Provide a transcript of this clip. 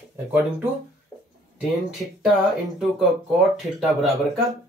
According to tan theta into का cot theta बराबर का।